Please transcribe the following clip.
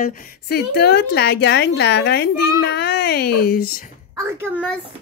C'est toute la gang de la Reine des Neiges. On recommence.